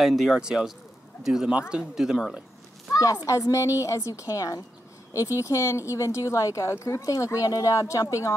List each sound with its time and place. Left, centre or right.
0.0 s speech: centre
2.9 s a sound: left
3.3 s speech: left